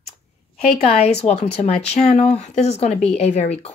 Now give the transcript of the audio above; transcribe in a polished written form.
Hey guys, welcome to my channel. This is going to be a very